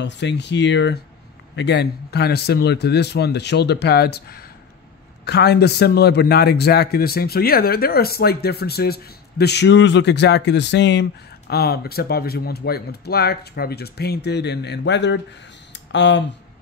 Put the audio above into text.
Thing here. Again, kind of similar to this one. The shoulder pads, kind of similar, but not exactly the same. So yeah, there are slight differences. The shoes look exactly the same, except obviously one's white, one's black. It's probably just painted and weathered.